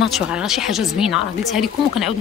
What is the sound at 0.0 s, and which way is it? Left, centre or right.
A woman's voice, centre.